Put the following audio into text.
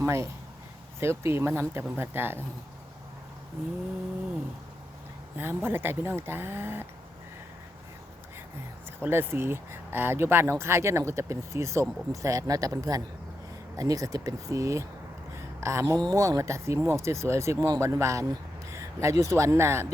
ไม้ เซลฟี่มานำจ้ะเพื่อนๆจ้า นี่ งามบ่ละจ้ะพี่น้องจ้า คนละสีอยู่บ้านหนองคายเจ้านำก็จะเป็นสีส้มอมแสดนะจ้ะเพื่อนๆ อันนี้ก็จะเป็นสี ม่วงๆนะจ๊ะสีม่วงสวยๆสีม่วงหวานๆแล้วอยู่สวนน่ะ